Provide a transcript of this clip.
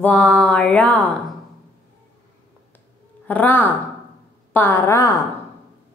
വാഴ. റ പറ.